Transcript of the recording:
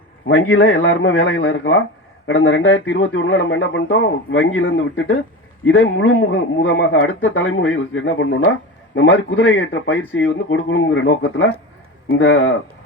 வங்கியில் எல்லாருமே வேலையில் இருக்கலாம். கடந்த 2021 நம்ம என்ன பண்ணிட்டோம், வங்கியிலேருந்து விட்டுட்டு இதை முழு முகமாக அடுத்த தலைமுறைகளுக்கு என்ன பண்ணணும்னா இந்த மாதிரி குதிரை ஏற்ற பயிற்சியை வந்து கொடுக்கணுங்கிற நோக்கத்தில் இந்த.